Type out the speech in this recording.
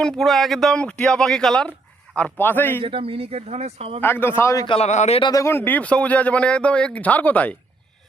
পুরো একদম টিয়া পাখি কালার, আর পাশেই যেটা মিনিকেট ধানের স্বাভাবিক একদম স্বাভাবিক কালার। আর এটা দেখুন ডিপ সবুজ আছে, মানে একদম ঝাড় কোথায়?